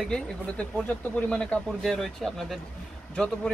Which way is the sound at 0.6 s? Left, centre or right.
Left.